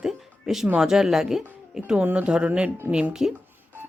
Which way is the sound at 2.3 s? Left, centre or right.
Right.